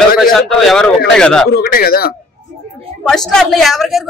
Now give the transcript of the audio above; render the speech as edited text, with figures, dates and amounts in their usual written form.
ప్రశాంత్ ఎవరు ఒకటే కదా? ఒకటే కదా. ఫస్ట్ అట్లా ఎవరికైనా.